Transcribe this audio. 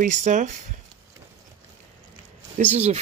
Free stuff. This was a